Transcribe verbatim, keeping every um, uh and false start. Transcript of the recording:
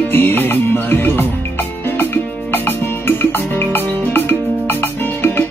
Ye mayo.